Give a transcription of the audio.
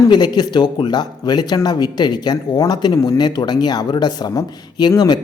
വിലയ്ക്ക് സ്റ്റോക്കുള്ള വെളിച്ചെണ്ണ വിറ്റഴിക്കാൻ ഓണത്തിന് മുന്നേ തുടങ്ങിയ അവരുടെ ശ്രമം എങ്ങുമെത്തുന്നില്ല.